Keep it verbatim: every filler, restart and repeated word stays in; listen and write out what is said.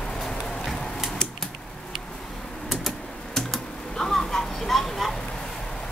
ドアが閉まります。